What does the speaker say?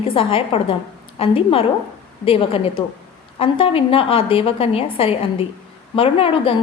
సహాయపడదాం అంది మరో దేవకన్యతో. అంతా విన్న ఆ దేవకన్య సరే అంది. మరునాడు గంగ.